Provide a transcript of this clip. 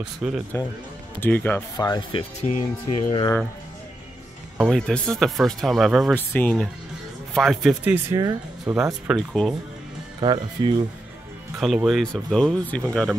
Excluded, damn. Dude got 515s here. Oh wait, this is the first time I've ever seen 550s here, so that's pretty cool. Got a few colorways of those, even got a